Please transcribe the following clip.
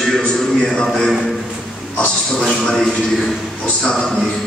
W Jerozolimie, aby asystować Maryi w tych ostatnich